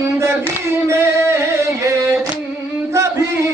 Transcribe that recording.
जिंदगी में ये दिन कभी।